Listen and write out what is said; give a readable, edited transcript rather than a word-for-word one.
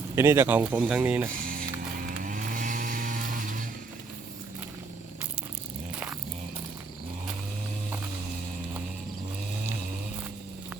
ทีนี้จะของผมทั้งนี้นะ